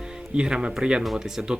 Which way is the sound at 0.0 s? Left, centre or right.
Centre.